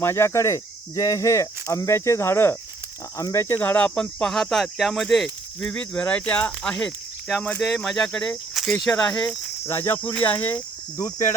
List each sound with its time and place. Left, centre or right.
0.0 s cricket: left
3.2 s speech: left
3.5 s speech: left; by 7.4 s centre
7.4 s speech: centre
7.7 s speech: centre
9.6 s cricket: left
10.0 s speech: centre
10.9 s cricket: left